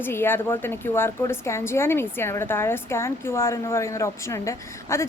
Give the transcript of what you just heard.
ചെയ്യുക. അതുപോലെ തന്നെ QR code scan ചെയ്യാനും ഈസിയാണ്. ഇവിടെ താഴെ സ്കാൻ QR എന്ന് പറയുന്നൊരു ഓപ്ഷൻ ഉണ്ട്. അത്.